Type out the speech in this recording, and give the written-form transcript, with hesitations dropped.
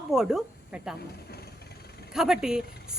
Board పెట్టాలి. కాబట్టి.